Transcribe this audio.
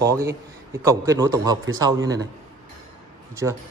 Có cái cổng kết nối tổng hợp phía sau như này này, được chưa?